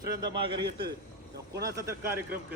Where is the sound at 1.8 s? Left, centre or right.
Centre.